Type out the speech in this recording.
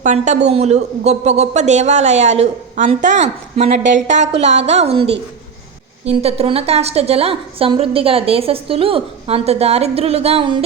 పంట భూములు, గొప్ప గొప్ప దేవాలయాలు అంతా మన డెల్టాకులాగా ఉంది. ఇంత తృణకాష్ఠజల సమృద్ధిగల దేశస్థులు అంత దరిద్రులుగా ఉండి.